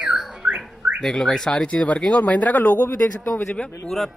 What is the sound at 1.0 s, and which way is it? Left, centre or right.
Speech, centre.